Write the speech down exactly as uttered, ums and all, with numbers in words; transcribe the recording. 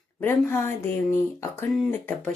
બ્રહ્માદેવની અખંડ તપસ્યા.